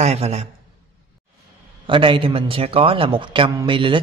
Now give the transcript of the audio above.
Tay vào làm. Ở đây thì mình sẽ có là 100 ml.